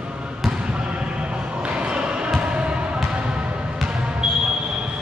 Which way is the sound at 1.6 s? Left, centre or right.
Right.